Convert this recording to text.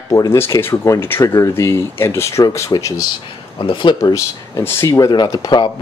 Board. In this case, we're going to trigger the end of stroke switches on the flippers and see whether or not the